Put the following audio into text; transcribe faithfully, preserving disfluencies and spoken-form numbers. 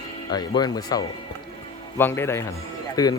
ไอ้บ่แม่นมื้อเช้า วังได้ใดหั่นตื่น